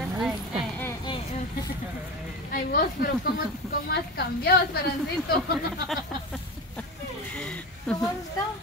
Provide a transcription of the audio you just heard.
Ay, ay, ay, ay. Ay, vos, pero cómo has cambiado, Esperancito. ¿Cómo has estado?